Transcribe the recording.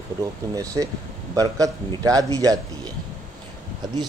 फ़रोख्त में से बरकत मिटा दी जाती है। हदीस।